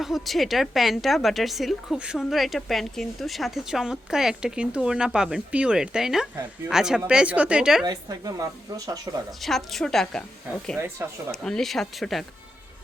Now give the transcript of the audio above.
হচ্ছে এটার প্যান্টটা বাটার সিল্ক, খুব সুন্দর একটা প্যান্ট কিন্তু, সাথে চমৎকার একটা কিন্তু ওড়না পাবেন পিওরের, তাই না? হ্যাঁ। আচ্ছা, প্রাইস কত এটার? প্রাইস থাকবে মাত্র 700 টাকা। 700 টাকা। ওকে। প্রাইস 700 টাকা। অনলি 700 টাকা।